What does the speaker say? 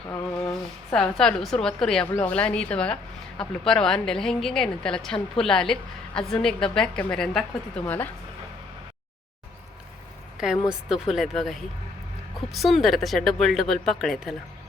चालू सुरुवात करूया ब्लॉगला. आणि इथं बघा, आपलं परवा आणलेलं हँगिंग आहे ना, त्याला छान फुलं आलेत. अजून एकदा बॅक कॅमेऱ्याने दाखवते तुम्हाला. काय मस्त फुलं आहेत बघा ही, खूप सुंदर आहेत. अशा डबल डबल पाकळ्या आहेत त्याला.